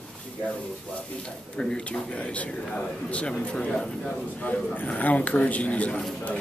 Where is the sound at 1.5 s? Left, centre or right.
Centre.